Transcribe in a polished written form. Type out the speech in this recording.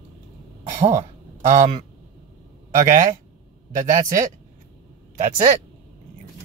Huh. Okay. That's it? That's it.